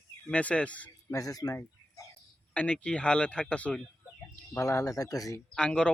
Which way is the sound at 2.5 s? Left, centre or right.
Left.